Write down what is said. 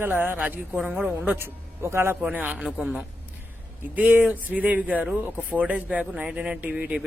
రాజకీయ కోణం కూడా ఉండొచ్చు. ఒకవేళ పోనీ అనుకుందాం. ఇదే శ్రీదేవి గారు ఒక 4 days back 99 TV.